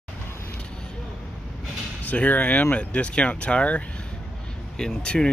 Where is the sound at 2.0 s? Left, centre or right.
Left.